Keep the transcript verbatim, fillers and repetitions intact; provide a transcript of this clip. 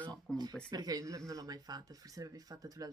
So, comunque sì. Perché io non l'ho mai fatta, forse l'avevi fatta tu l'altra.